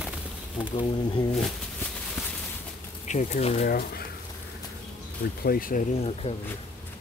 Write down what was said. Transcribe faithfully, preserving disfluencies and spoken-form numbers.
We'll go in here, check her out, replace that inner cover.